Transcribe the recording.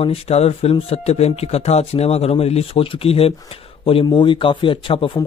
Starrer film Satyaprem की कथा सिनेमाघरों में रिलीज हो चुकी है और ये मूवी काफी अच्छा परफॉर्म।